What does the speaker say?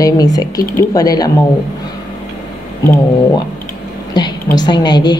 Đây mình sẽ kích đúp vào đây là màu đây, màu xanh này đi.